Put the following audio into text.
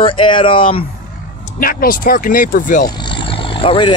At Knocknose Park in Naperville. About ready to